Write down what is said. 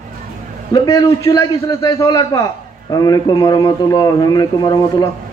Lebih lucu lagi selesai solat, Pak. Assalamualaikum warahmatullahi, assalamualaikum warahmatullahi.